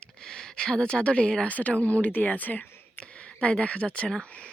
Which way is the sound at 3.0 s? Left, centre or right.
Left.